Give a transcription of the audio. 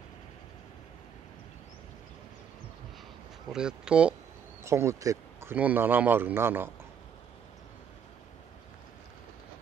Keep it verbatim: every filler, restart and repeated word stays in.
それとコムテックのななまるなな。